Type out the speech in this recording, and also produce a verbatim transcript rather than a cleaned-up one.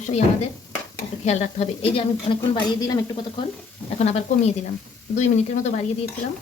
অবশ্যই আমাদের একটু খেয়াল রাখতে হবে। এই যে আমি অনেকক্ষণ বাড়িয়ে দিলাম একটু কতক্ষণ, এখন আবার কমিয়ে দিলাম, দুই মিনিটের মতো বাড়িয়ে দিয়েছিলাম।